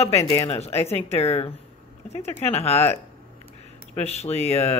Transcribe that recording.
Bandanas. I think they're kind of hot, especially